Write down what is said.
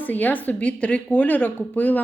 Я собі три кольори купила.